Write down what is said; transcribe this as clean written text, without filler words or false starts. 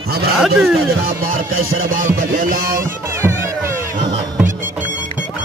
हमारा दोस्त जनाब मार कैसर बाग बघेला।